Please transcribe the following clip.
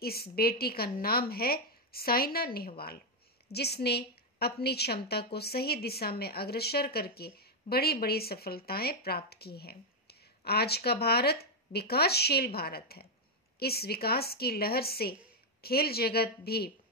इस बेटी का नाम है साइना नेहवाल, जिसने अपनी क्षमता को सही दिशा में अग्रसर करके बड़ी बड़ी सफलताएं प्राप्त की हैं। आज का भारत विकासशील भारत है। इस विकास की लहर से खेल जगत भी।